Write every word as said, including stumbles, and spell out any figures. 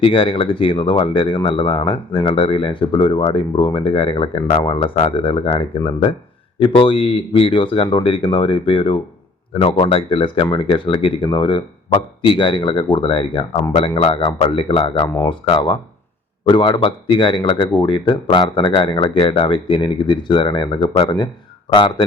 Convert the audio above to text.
കാര്യങ്ങളൊക്കെ ചെയ്യുന്നത് വളരെയധികം നല്ലതാണ്. നിങ്ങളുടെ റിലേഷൻഷിപ്പിൽ ഒരുപാട് ഇമ്പ്രൂവ്മെൻറ്റ് കാര്യങ്ങളൊക്കെ ഉണ്ടാവാനുള്ള സാധ്യതകൾ കാണിക്കുന്നുണ്ട്. ഇപ്പോൾ ഈ വീഡിയോസ് കണ്ടുകൊണ്ടിരിക്കുന്നവർ, ഇപ്പോൾ ഈ ഒരു no contact less കമ്മ്യൂണിക്കേഷനിലൊക്കെ ഇരിക്കുന്നവർ ഭക്തി കാര്യങ്ങളൊക്കെ കൂടുതലായിരിക്കാം. അമ്പലങ്ങളാകാം, പള്ളികളാകാം, മോസ്കാവാം. ഒരുപാട് ഭക്തി കാര്യങ്ങളൊക്കെ കൂടിയിട്ട് പ്രാർത്ഥന കാര്യങ്ങളൊക്കെ ആയിട്ട് ആ വ്യക്തിനെ എനിക്ക് തിരിച്ചു തരണേ എന്നൊക്കെ പറഞ്ഞ് പ്രാർത്ഥന.